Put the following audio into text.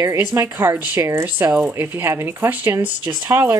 There is my Cardshare, so if you have any questions, just holler.